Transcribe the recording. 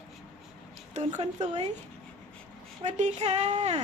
ตูนคนสวย สวัสดีค่ะ